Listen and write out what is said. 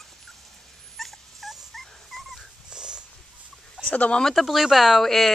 So the one with the blue bow is